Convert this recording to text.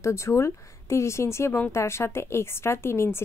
তো ঝুল 30 ইঞ্চি এবং তার সাথে এক্সট্রা 3 ইঞ্চি।